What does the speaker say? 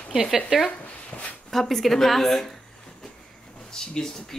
Can it fit through? Puppies get a pass. That. She gets to pee.